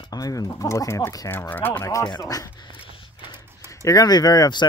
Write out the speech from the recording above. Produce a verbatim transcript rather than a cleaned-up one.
I'm even looking at the camera and That was I can't. awesome. You're gonna be very upset.